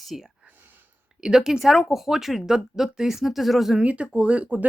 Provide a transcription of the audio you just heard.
Росія. І до кінця року хочуть дотиснути, зрозуміти, куди.